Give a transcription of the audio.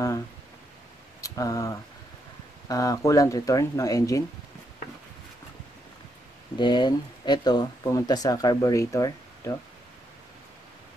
Coolant return ng engine. Then, ito, pumunta sa carburetor. Ito.